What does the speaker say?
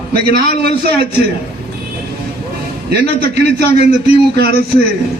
இன்னைக்கு 4 வருஷம் ஆச்சு. என்னத்தை கிழிச்சாங்க இந்த திமுக அரசு?